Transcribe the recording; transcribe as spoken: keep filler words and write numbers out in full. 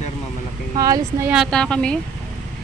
Aalis na yata kami.